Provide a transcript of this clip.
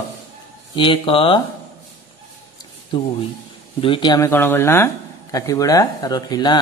1, 2, ଦୁଇଟି ଆମେ କ'ଣ କଲା? କାଠିବିଡ଼ା ରଖିଲା।